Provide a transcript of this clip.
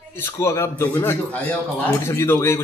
इसको अगर आप दोगे ना, तो रोटी सब्जी दोगे।